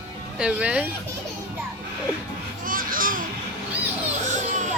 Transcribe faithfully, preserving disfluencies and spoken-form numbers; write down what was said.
Evet.